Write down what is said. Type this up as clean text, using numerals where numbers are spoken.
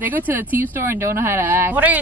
They go to the team store and don't know how to act. What are you